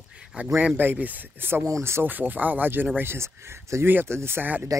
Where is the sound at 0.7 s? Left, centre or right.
Right.